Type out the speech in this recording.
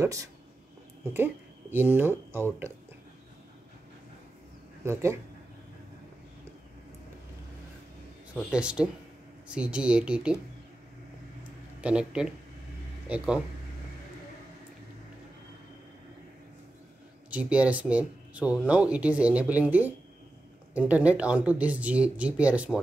Okay, in, out. Okay, so testing CGATT connected, echo, GPRS main. So now it is enabling the internet onto this GPRS modem.